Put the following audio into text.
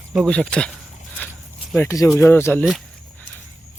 बघू शकता, बॅटरीच्या उजेडावर चालले.